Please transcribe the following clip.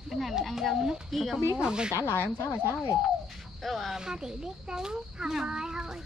Cái này mình ăn rau ngứt với rau Con có biết không? Con trả lời ông Sáu bà Sáu đi. Con chỉ biết tính thôi bơi thôi.